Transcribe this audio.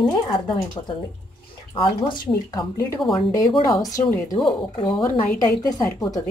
అర్థమైపోతుంది. ఆల్మోస్ట్ మీకు కంప్లీట్గా వన్ డే కూడా అవసరం లేదు, ఒక ఓవర్ నైట్ అయితే సరిపోతుంది.